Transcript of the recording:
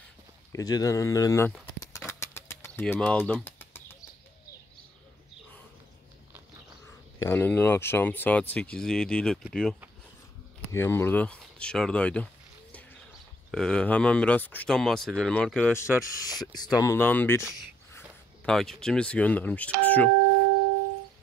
Geceden önlerinden yeme aldım. Yani dün akşam saat 8'de 7 ile duruyor. Yem burada dışarıdaydı. Hemen biraz kuştan bahsedelim arkadaşlar. İstanbul'dan bir takipçimiz göndermişti kuşu.